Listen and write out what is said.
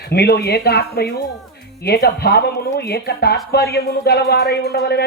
మీలో ఏక ఆత్మయు ఏక భావమును ఏక తాత్పర్యమును గలవారై ఉండవలెనని.